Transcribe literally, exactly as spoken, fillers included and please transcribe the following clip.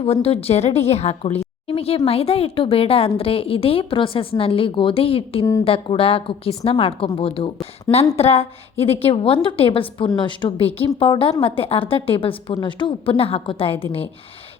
ಒಂದು ಜರಡಿಗೆ ಹಾಕೊಳ್ಳಿ. ನಿಮಗೆ ಮೈದಾ ಹಿಟ್ಟು ಬೇಡ ಅಂದರೆ ಇದೇ ಪ್ರೋಸೆಸ್ನಲ್ಲಿ ಗೋಧಿ ಹಿಟ್ಟಿಂದ ಕೂಡ ಕುಕ್ಕೀಸ್ನ ಮಾಡ್ಕೊಬೋದು. ನಂತರ ಇದಕ್ಕೆ ಒಂದು ಟೇಬಲ್ ಸ್ಪೂನ್ನಷ್ಟು ಬೇಕಿಂಗ್ ಪೌಡರ್ ಮತ್ತು ಅರ್ಧ ಟೇಬಲ್ ಸ್ಪೂನ್ನಷ್ಟು ಉಪ್ಪನ್ನು ಹಾಕೋತಾ ಇದ್ದೀನಿ.